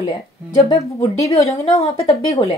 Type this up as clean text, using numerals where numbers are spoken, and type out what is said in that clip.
हैं। जब मैं बुढ़ी भी हो जाऊंगी ना वहाँ पे तब भी खुले।